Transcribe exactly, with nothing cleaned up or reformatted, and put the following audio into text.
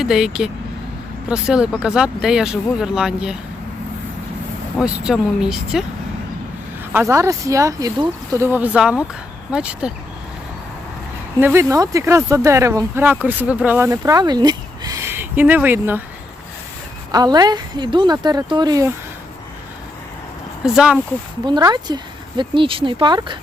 Деякі просили показати, де я живу в Ірландії. Ось в цьому місці. А зараз я йду туди в замок. Бачите? Не видно, от якраз за деревом. Ракурс вибрала неправильний і не видно. Але йду на територію замку Бунраті, в етнічний парк.